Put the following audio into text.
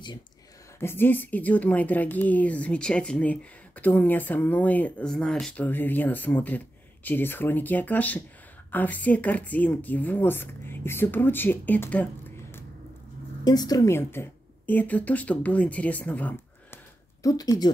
Здесь идет, мои дорогие, замечательные, кто у меня со мной, знает, что Вивьена смотрит через хроники Акаши, а все картинки, воск и все прочее – это инструменты. И это то, что было интересно вам. Тут идет.